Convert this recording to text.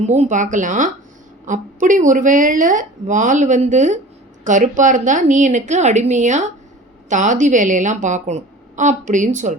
திரும்பவும் பார்க்கலாம். அப்படி ஒருவேளை வால் வந்து கருப்பாக இருந்தால் நீ எனக்கு அடிமையாக தாதி வேலையெல்லாம் பார்க்கணும் அப்படின்னு சொல்கிறான்.